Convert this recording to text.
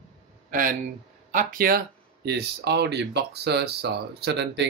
And up here is all the boxes, certain things.